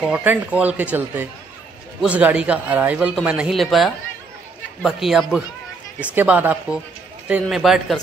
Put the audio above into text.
Important call के चलते उस गाड़ी का अराइवल तो मैं नहीं ले पाया। बाकी अब इसके बाद आपको ट्रेन में बैठकर।